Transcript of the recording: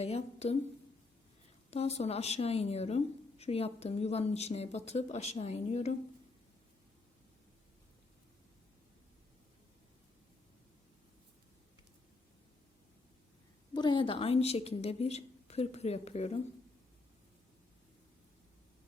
Yaptım. Daha sonra aşağı iniyorum. Şu yaptığım yuvanın içine batıp aşağı iniyorum. Buraya da aynı şekilde bir pırpır yapıyorum.